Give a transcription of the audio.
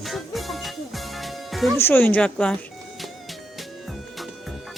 Peluş oyuncaklar.